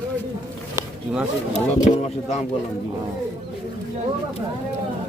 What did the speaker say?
কি মাছ? মাসের দাম বললাম।